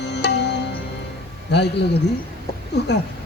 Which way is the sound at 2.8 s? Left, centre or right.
Left.